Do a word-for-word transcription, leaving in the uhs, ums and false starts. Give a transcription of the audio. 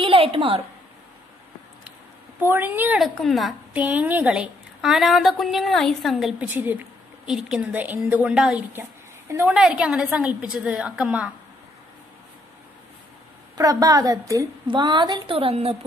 ായിട്ട് മാറും. പൊഴിഞ്ഞു കിടക്കുന്ന തേങ്ങകളെ അനാഥ കുഞ്ഞുങ്ങളായി സങ്കല്പിച്ചിരി ഇരിക്കുന്നത് എന്തുകൊണ്ടായിരിക്കാം? എന്തുകൊണ്ടായിരിക്കാം അങ്ങനെ സങ്കല്പിച്ചത് അക്കമ്മ? പ്രഭാതത്തിൽ വാതിൽ തുറന്ന്.